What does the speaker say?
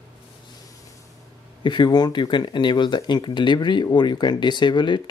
If you want, you can enable the ink delivery or you can disable it.